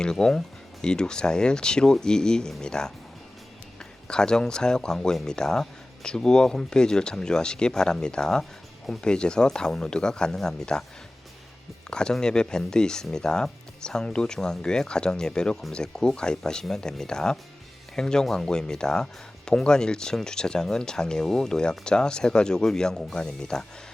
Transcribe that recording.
010-2641-7522입니다. 가정사역 광고입니다. 주보와 홈페이지를 참조하시기 바랍니다. 홈페이지에서 다운로드가 가능합니다. 가정예배 밴드 있습니다. 상도중앙교회 가정예배로 검색 후 가입하시면 됩니다. 행정광고입니다. 본관 1층 주차장은 장애우, 노약자, 새가족을 위한 공간입니다.